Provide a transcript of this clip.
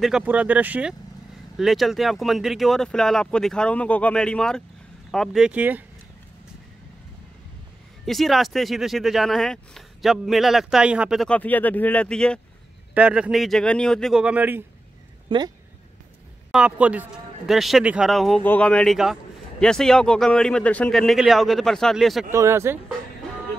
मंदिर का पूरा दृश्य ले चलते हैं आपको मंदिर की ओर। फिलहाल आपको दिखा रहा हूँ मैं गोगामेड़ी मार्ग। आप देखिए इसी रास्ते सीधे सीधे जाना है। जब मेला लगता है यहाँ पे तो काफ़ी ज़्यादा भीड़ रहती है, पैर रखने की जगह नहीं होती गोगामेड़ी में। आपको दृश्य दिखा रहा हूँ गोगामेड़ी का। जैसे ही आओ गोगामेड़ी में दर्शन करने के लिए आओगे तो प्रसाद ले सकते हो यहाँ से।